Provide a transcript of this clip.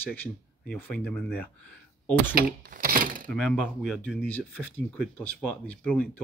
Section and you'll find them in there. Also, remember, we are doing these at 15 quid plus VAT, these brilliant.